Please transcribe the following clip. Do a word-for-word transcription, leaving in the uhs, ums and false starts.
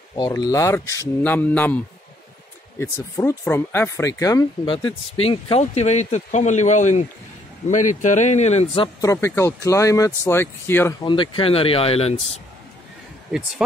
Or large num num. It's a fruit from Africa, but it's being cultivated commonly well in Mediterranean and subtropical climates like here on the Canary Islands. It's